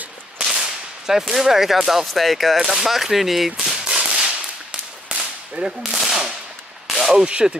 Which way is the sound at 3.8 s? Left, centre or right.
Centre.